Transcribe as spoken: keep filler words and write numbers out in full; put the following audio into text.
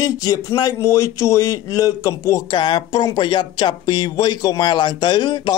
ជាផ្នែកមួយជួយលើកកម្ពស់ការប្រុងប្រយ័ត្នចាប់ពីវ័យកុមារឡើងទៅ។